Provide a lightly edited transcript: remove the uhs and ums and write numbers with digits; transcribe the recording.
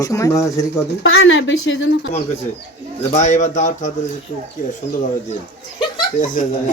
আমরা সেটি কদিন পা না বেশি, এই জন্য। প্রমাণ করছে যে ভাই এবার দাওয়াত খাওয়া দিলে একটু কি সুন্দরভাবে দিন, ঠিক আছে।